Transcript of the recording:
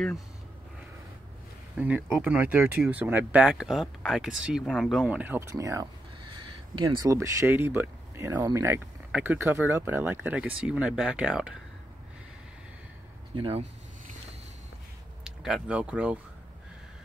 Here. And it open right there too, so when I back up, I can see where I'm going. It helps me out. Again, it's a little bit shady, but you know, I mean, I could cover it up, but I like that I can see when I back out. You know, got Velcro.